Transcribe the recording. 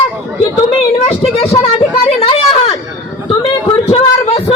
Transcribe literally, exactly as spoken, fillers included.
की तुम्ही इन्व्हेस्टिगेशन अधिकारी नाही आहात, तुम्ही खुर्चीवर बसून.